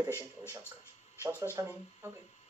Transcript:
Patient or a sharp scratch. Sharp scratch coming. Okay.